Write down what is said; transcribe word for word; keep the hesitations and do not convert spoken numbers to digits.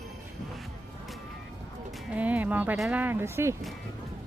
เอ๊มองไปด้านล่างดูสิ